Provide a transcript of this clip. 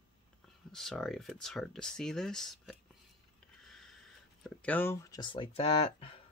Sorry if it's hard to see this, but there we go, just like that.